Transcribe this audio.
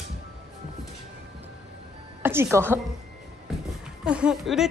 あっち行こう。うれ。